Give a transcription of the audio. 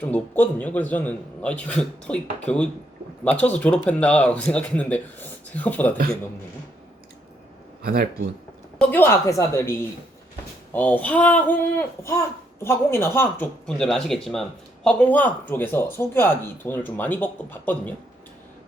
좀 높거든요. 그래서 저는 아, 지금 토익 겨우 맞춰서 졸업했나라고 생각했는데 생각보다 되게 높네요. 안 할 뿐. 석유화학 회사들이 화공이나 화학 쪽 분들은 아시겠지만 화공화학 쪽에서 석유화학이 돈을 좀 많이 받거든요.